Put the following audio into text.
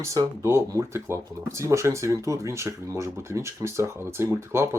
До мультиклапана. В цій машинці він тут, в інших він може бути в інших місцях, але цей мультиклапан.